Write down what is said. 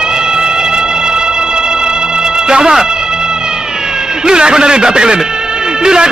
రాధా, నువ్వు లేకుండా నేను బ్రతకలేను. నువ్వు.